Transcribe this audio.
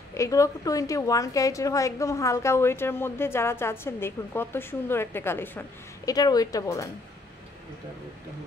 এগুলো 21 ক্যারেটের হয়, একদম হালকা ওয়েটের মধ্যে। যারা চাচ্ছেন দেখুন কত সুন্দর একটা কালেকশন। এটার ওয়েটটা বলেন। এটার ওয়েটটা।